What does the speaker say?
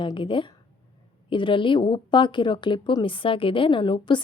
ಆಗಿದೆ. ಇದರಲ್ಲಿ ಉಪ್ಪು ಹಾಕಿರೋ ಕ್ಲಿಪ್ಪು ಮಿಸ್ ಆಗಿದೆ. ನಾನು ಉಪ್ಪು.